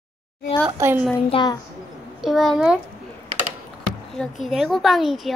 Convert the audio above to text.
안녕하세요, 얼마입니다. 이번에는 이렇게 레고방이지요.